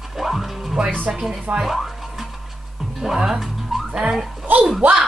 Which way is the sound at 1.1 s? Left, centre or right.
Centre.